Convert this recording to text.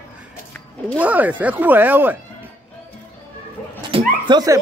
Ué, você é cruel, ué. Seu